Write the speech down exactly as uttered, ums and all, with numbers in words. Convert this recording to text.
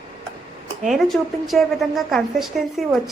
నేను చూపించే విధంగా కన్సిస్టెన్సీ వచ్చే.